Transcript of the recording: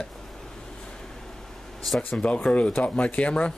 Stuck some Velcro to the top of my camera.